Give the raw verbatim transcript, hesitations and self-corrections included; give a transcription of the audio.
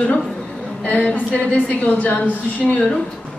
Ee, bizlere destek olacağınızı düşünüyorum.